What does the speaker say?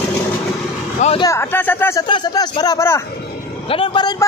Oh, okay. Atras, atras, atras, atras. Para, para. Ganun pa rin ba?